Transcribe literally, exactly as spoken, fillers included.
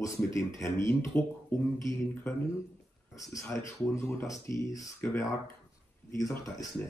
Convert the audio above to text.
Muss mit dem Termindruck umgehen können. Es ist halt schon so, dass dieses Gewerk, wie gesagt, da ist eine